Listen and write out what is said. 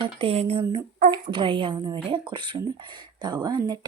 തേങ്ങ ഒന്ന് ഡ്രൈ ആവുന്നവരെ കുറച്ചൊന്ന് ഇതാവുക. എന്നിട്ട്.